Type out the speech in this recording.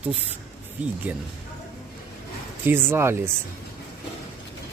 Фіген. Фізаліс.